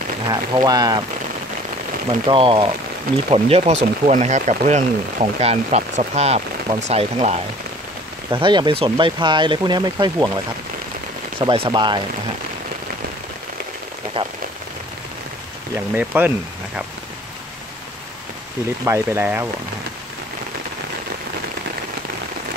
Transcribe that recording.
นะฮะเพราะว่า มันก็มีผลเยอะพอสมควรนะครับกับเรื่องของการปรับสภาพบอนไซทั้งหลาย แต่ถ้าอย่างเป็นสนใบพายอะไรพวกนี้ไม่ค่อยห่วงเลยครับ สบายๆนะฮะ นะครับ อย่างเมเปิลนะครับ ที่ริดใบไปแล้วนะฮะ